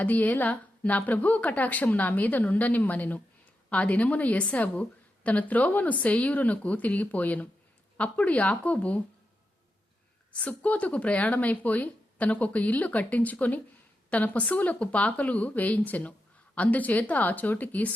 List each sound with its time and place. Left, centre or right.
0.0 s a woman's voice: left
10.3 s a woman's voice: left